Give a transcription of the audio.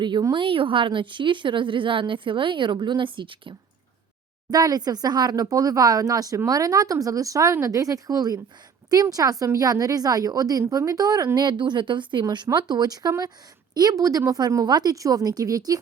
Мию, гарно чищу, розрізаю на філе і роблю насічки. Далі це все гарно поливаю нашим маринадом, залишаю на 10 хвилин. Тим часом я нарізаю один помідор не дуже товстими шматочками і будемо формувати човники, в яких